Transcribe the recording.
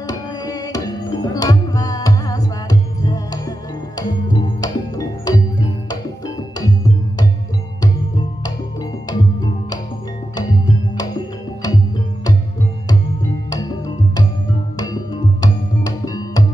Lan waspada.